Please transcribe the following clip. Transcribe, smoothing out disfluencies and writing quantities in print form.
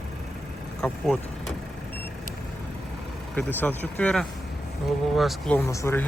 Капот 54, лобове скло у нас оригінальне.